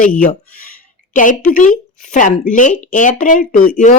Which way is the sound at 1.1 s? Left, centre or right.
Left.